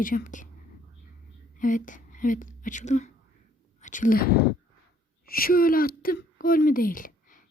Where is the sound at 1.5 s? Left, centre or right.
Left.